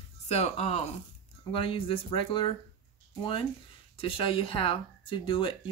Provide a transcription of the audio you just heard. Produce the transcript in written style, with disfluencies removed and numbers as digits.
So I'm going to use this regular one to show you how to do it.